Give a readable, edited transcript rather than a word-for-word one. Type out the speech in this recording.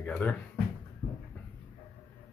Together.